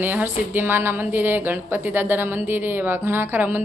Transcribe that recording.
અને હરસિદ્ધિ માના મંદિરે, ગણપતિ દાદાના મંદિરે, એવા ઘણા ખરા મંદિર.